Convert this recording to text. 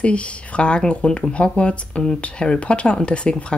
Fragen rund um Hogwarts und Harry Potter und deswegen frage